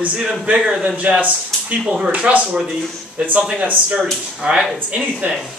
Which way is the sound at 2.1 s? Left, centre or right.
Right.